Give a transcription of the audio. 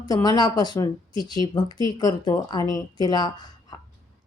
मनापासून तिची भक्ती करतो आणि तिला.